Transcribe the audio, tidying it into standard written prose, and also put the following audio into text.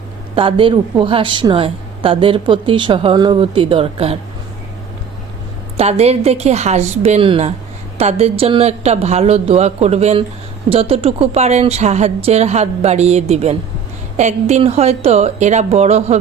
তাদের উপহাস নয়, তাদের প্রতি সহানুভূতি দরকার। তাদের দেখে হাসবেন না, তাদের জন্য একটা ভালো দোয়া করবেন, যতটুকু পারেন সাহায্যের হাত বাড়িয়ে দিবেন। একদিন হয়তো এরা বড় হবে।